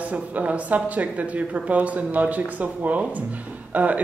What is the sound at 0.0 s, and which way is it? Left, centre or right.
A woman's voice, right.